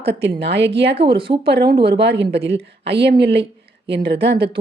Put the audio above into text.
நாயகியாக ஒரு super round வருவார் என்பதில் ஐயம் இல்லை என்றது அந்த.